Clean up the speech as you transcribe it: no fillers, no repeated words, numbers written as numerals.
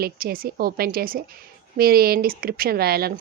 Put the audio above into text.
Click చేసి open చేసి మీరు ఏం డిస్క్రిప్షన్ రాయాలనుకుంటున్నారు.